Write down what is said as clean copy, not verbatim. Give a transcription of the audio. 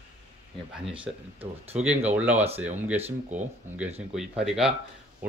이게 많이 또 두 개인가 올라왔어요. 옮겨 심고 이파리가.